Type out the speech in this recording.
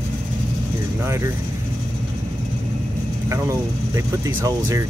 Your igniter. I don't know, they put these holes here.